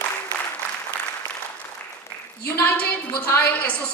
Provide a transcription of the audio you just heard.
United Muay Thai Association.